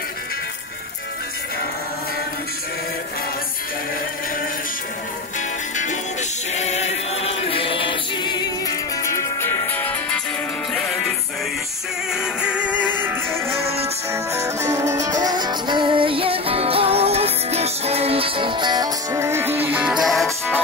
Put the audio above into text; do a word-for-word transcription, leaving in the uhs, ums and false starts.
Wstańcie, pasterze, Bóg się wam rodzi. Czym prędzej się wybierajcie, do Betlejem pospieszajcie, przywitać.